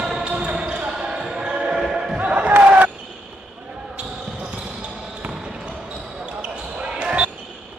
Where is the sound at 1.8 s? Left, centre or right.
Centre.